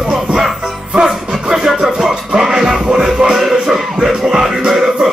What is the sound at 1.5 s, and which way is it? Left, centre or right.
Music, centre.